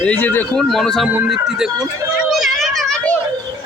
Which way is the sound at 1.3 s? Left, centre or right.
Centre.